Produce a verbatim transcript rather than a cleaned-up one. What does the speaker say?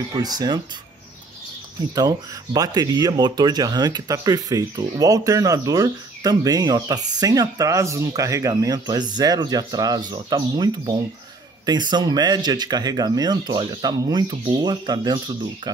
Por cento. Então, bateria, motor de arranque tá perfeito. O alternador também, ó, tá sem atraso no carregamento, é zero de atraso, ó, tá muito bom. Tensão média de carregamento, olha, tá muito boa, tá dentro do